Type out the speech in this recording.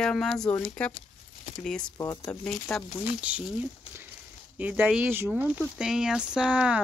Amazônica Crespo, ó, também tá bonitinha. E daí junto tem essa